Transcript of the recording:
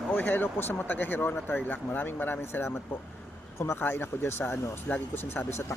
Oh, hello po sa mga taga Gerona Tarlac. Maraming maraming salamat po. Kumakain ako dyan sa ano, lagi ko sinasabi sa